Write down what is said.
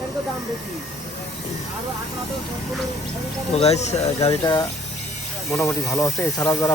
তো গাইস, গাড়িটা মোটামুটি ভালো আছে। এছাড়াও যারা